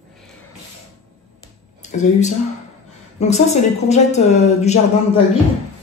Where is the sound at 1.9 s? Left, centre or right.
Centre.